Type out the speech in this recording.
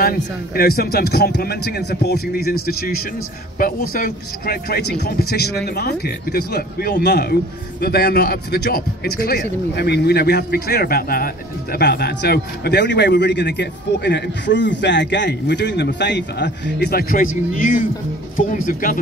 And sometimes complementing and supporting these institutions, but also creating competition in the market. Because look, we all know that they are not up for the job. It's clear. I mean, we have to be clear about that. So the only way we're really going to get improve their game, we're doing them a favour, is by creating new forms of government.